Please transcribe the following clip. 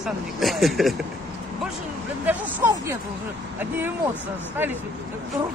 Александр Николаевич. Больше даже слов нет уже, одни эмоции остались.